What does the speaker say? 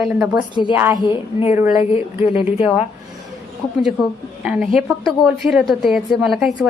पहिल्यांदा बसलेली आहे, नेरूळला गेलेली तेव्हा. खूप म्हणजे खूप. आणि हे फक्त गोल फिरत होते, याचे मला काहीच.